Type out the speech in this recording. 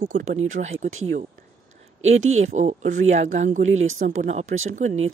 कुकुर पनि रहेको थियो। एडीएफओ रिया गाङ्गुलीले सम्पूर्ण अपरेसनको।